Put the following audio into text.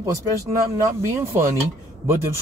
Especially not being funny, but the